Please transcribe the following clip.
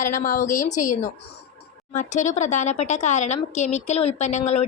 കാരണമാവുകയും ചെയ്യുന്നു. മറ്റൊരു പ്രധാനപ്പെട്ട കാരണം കെമിക്കൽ ഉൽപ്പന്നങ്ങളുടെ.